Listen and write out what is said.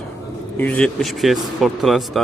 170 PS Ford Transit.